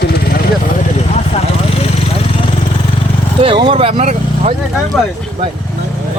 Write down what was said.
তো ওমর ভাই, আপনার ভাই।